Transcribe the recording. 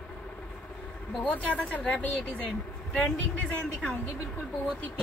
बहुत ज़्यादा चल रहा है भाई ये design, trending design दिखाऊंगी, बिल्कुल बहुत ही।